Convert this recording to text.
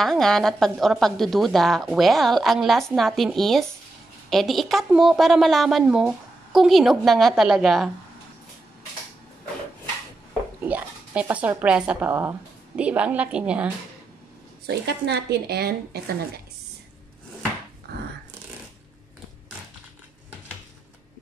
At pagdududa, well, ang last natin is, edi i-cut mo para malaman mo kung hinog na nga talaga. Yan. May pa-sorpresa pa, oh. Di ba? Ang laki niya. So, i-cut natin and eto na, guys.